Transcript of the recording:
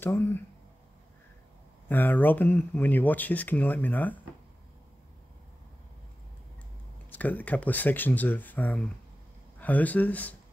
On. Robin, when you watch this, can you let me know? It's got a couple of sections of hoses.